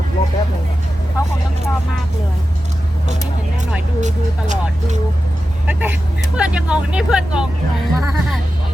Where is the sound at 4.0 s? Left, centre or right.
Right.